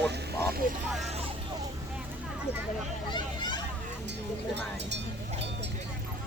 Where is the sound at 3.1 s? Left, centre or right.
Centre.